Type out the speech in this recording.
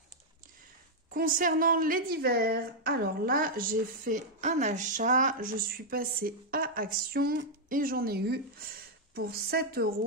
Concernant les divers, alors là, j'ai fait un achat, je suis passée à Action et j'en ai eu pour 7 €.